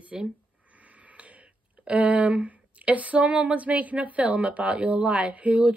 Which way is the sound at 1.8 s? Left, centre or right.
Right.